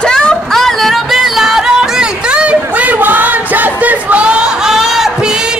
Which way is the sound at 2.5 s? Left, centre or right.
Right.